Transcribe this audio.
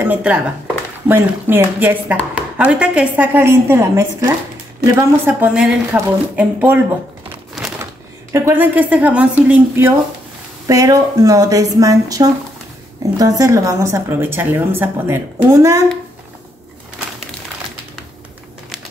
Me traba. Bueno, miren, ya está. Ahorita que está caliente la mezcla, le vamos a poner el jabón en polvo. Recuerden que este jabón sí limpió, pero no desmanchó. Entonces lo vamos a aprovechar. Le vamos a poner una,